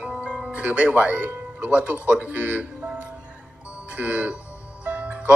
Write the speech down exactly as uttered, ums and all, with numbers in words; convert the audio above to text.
คือไม่ไหว รู้ว่าทุกคนคือ คือ